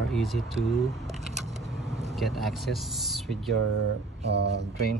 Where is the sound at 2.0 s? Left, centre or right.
Centre.